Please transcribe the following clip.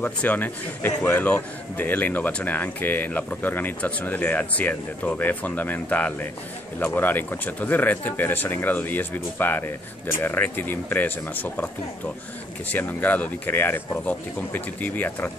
Innovazione è quello dell'innovazione anche nella propria organizzazione delle aziende, dove è fondamentale lavorare in concetto di rete per essere in grado di sviluppare delle reti di imprese, ma soprattutto che siano in grado di creare prodotti competitivi, attrattivi.